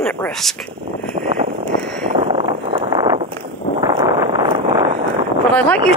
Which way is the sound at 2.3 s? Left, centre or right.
Centre.